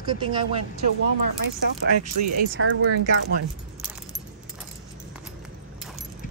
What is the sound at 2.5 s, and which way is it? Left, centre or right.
Speech, right.